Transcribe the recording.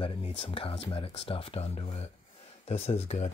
That it needs some cosmetic stuff done to it. This is good.